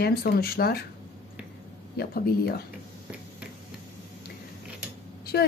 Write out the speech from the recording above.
Sonuçlar yapabiliyor. Şöyle.